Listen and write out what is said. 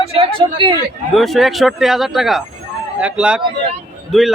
261,000 টাকা, 1 লাখ 2।